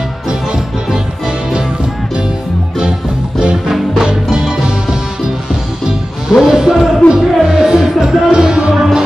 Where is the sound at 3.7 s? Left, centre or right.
Centre.